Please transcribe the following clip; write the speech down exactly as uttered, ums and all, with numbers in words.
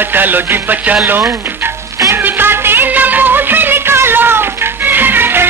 बचा लो जी बचा लो। ऐसी बातें न मुंह से निकालो।